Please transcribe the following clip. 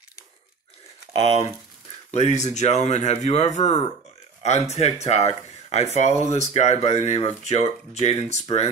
Ladies and gentlemen, have you ever, on TikTok, I follow this guy by the name of Jaden